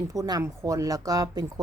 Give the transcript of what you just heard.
ผู้นำคนแล้วก็เป็นคน